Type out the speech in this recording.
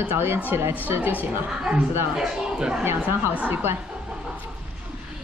早点起来吃就行了，知道吗？对。养成好习惯。